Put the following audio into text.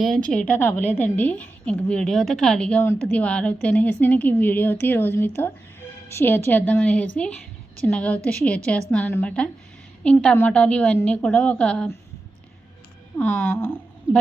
ఏం చేయటానికి అవ్వలేదండి. ఇంక వీడియో అయితే ఖాళీగా ఉంటుంది వారం అయితే అనేసి నేను ఈ వీడియో అయితే ఈరోజు మీతో షేర్ చేద్దామనేసి చిన్నగా అయితే షేర్ చేస్తున్నాను అనమాట. ఇంక టమాటాలు ఇవన్నీ కూడా ఒక.